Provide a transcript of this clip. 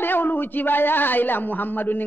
Olu cibaya ila Muhammadu.